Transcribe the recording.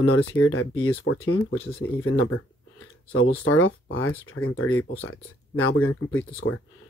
Notice here that b is 14, which is an even number. So we'll start off by subtracting 38 both sides. Now we're going to complete the square.